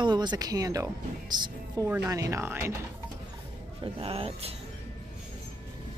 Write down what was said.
Oh, it was a candle. It's $4.99 for that.